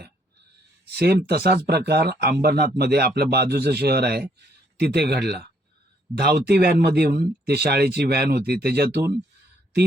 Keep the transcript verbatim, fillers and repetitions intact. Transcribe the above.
Same तसाच प्रकार अंबरनाथमध्ये, आपल्या बाजूचं शहर आहे, तिथे घडला. धावती व्हॅनमधून, ते शाळेची व्हॅन होती, त्याच्यातून. तीन.